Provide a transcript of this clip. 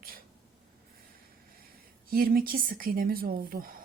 22 sık iğnemiz oldu.